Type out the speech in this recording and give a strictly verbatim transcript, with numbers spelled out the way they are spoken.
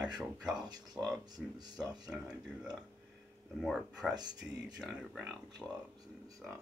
Actual goth clubs and stuff than I do the, the more prestige underground clubs and stuff.